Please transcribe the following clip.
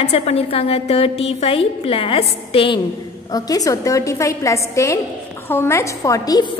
Answer பண்ணியிருக்காங்க? 35 plus 10. Okay, so 35 plus 10, how much? 45.